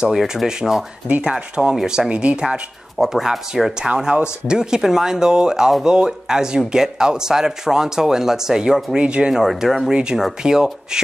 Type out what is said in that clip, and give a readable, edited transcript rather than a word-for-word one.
So your traditional detached home, your semi-detached, or perhaps your townhouse. Do keep in mind though, although as you get outside of Toronto and let's say York Region or Durham Region or Peel,